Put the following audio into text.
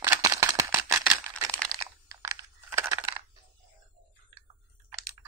(no speech)